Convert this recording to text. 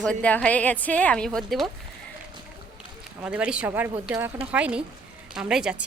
Vote দেওয়া হয়ে গেছে, আমি ভোট দেবো। আমাদের বাড়ির সবার ভোট দেওয়া এখনো হয়নি, আমরাই যাচ্ছি।